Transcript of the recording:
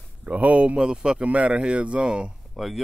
The whole motherfucking matter heads on. Like,